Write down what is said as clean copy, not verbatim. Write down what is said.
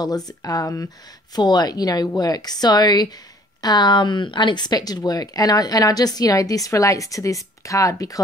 for, you know, work. So unexpected work. And I just, you know, this relates to this card because